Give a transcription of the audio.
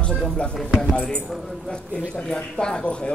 Nosotros un placer estar en Madrid, en esta ciudad tan acogedora.